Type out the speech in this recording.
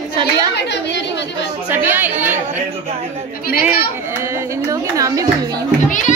सबिया, सबिया, मैं इन लोगों के नाम भी भूल गई हूँ।